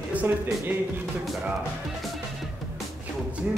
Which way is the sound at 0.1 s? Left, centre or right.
Centre.